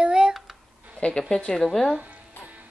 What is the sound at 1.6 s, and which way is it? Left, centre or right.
Speech, centre.